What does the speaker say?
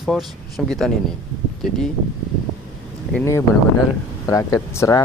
Force sempitan ini. Jadi ini benar-benar raket serang.